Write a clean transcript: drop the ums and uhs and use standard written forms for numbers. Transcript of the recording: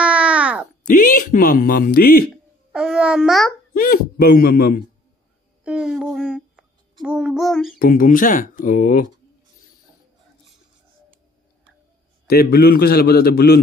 Ih, mamam di. Mamam. Bau mamam. Bum, bum, bum. Bum bum sa? Oh. Te balloon-ko salbo de balloon.